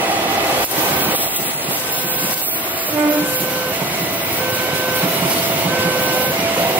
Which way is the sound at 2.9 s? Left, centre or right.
Right.